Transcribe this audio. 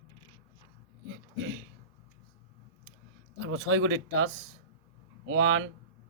তারপর 6 গুটির টাচ 1।